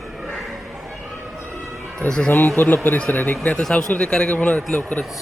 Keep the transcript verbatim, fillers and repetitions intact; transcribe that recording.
तर असं संपूर्ण परिसर आहे आणि इकडे आता सांस्कृतिक कार्यक्रम होणार आहेत लवकरच.